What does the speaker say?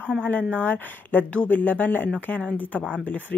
على النار لتذوب اللبن، لأنه كان عندي طبعا بالفريزر.